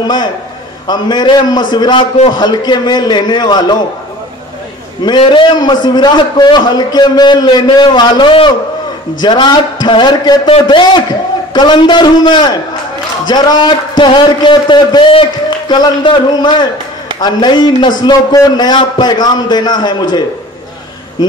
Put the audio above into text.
मैं। अब मेरे मशविरा को हल्के में लेने वालों, मेरे मशविरा को हल्के में लेने वालों, जरा ठहर के तो देख कलंदर हूं मैं, जरा ठहर के तो देख कलंदर हूं मैं। और नई नस्लों को नया पैगाम देना है मुझे।